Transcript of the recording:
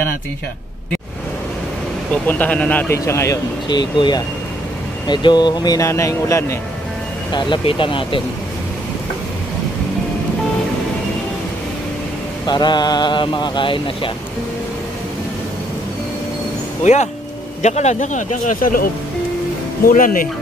Natin siya. Pupuntahan na natin siya ngayon, si Kuya. Medyo humina na yung ulan eh. Lapitan natin para makakain na siya. Kuya, diyan ka lang, diyan ka sa loob. Mulan eh.